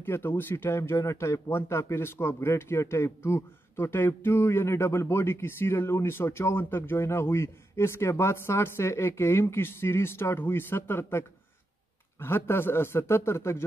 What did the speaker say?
किया तो उसी टाइम जो है ना टाइप 1 था, फिर इसको अपग्रेड किया टाइप 2। तो टाइप 2 यानी डबल बॉडी की सीरियल 1954 तक जो है ना हुई। इसके बाद 60 से AKM की सीरीज स्टार्ट हुई 70 तक, हत्ता 77 तक। जो।